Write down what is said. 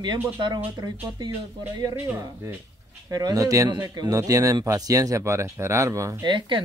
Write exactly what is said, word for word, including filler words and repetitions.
También botaron otros hipotillos por ahí arriba. Sí, sí. Pero no, tienen, no, no tienen paciencia para esperar, va. Es que